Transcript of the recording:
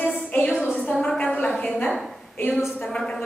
Ellos nos están marcando la agenda, ellos nos están marcando.